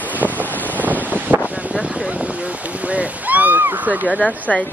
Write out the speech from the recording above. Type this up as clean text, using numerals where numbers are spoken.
So I'm just showing you the way how it is. So the other side.